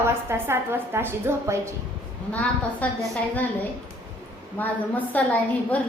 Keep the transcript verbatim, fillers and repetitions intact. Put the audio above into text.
वाजता, सात वाजता अशी झोपायची. आणि आता सध्या काय झालंय, माझं मसाला आणि भरलं.